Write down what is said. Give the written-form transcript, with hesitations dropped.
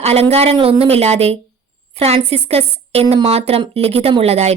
അലങ്കാരങ്ങളൊന്നുമില്ലാതെ Franciscus എന്ന് മാത്രം ലിഖിതമുള്ളതായിരുന്നു.